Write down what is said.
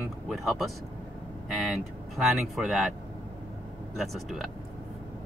Would help us, and planning for that lets us do that.